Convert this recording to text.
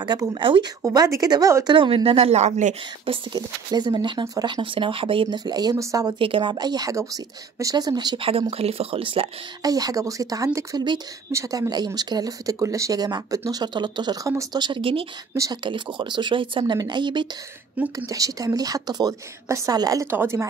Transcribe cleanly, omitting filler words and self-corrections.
عجبهم قوي. وبعد كده بقى قلت لهم ان أنا اللي عاملاه. بس كده لازم ان إحنا نفرح نفسنا وحبايبنا في الأيام الصعبة دي يا جماعة باي حاجة بسيطة، مش لازم نحشي بحاجة مكلفة خالص، لا اي حاجة بسيطة عندك في البيت مش هتعمل اي مشكلة. لفه الجلاش يا جماعة ب 12 13 15 جنيه مش هتكلفكم خالص، وشوية سمنه من اي بيت ممكن تحشيه تعمليه حتى فاضي، بس على الأقل تقعدي مع.